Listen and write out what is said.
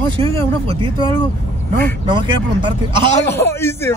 No, sí, oiga, una fotito o algo. No, nada más quería preguntarte. Ay, se